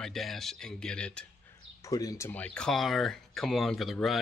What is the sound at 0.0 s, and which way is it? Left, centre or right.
Speech, centre.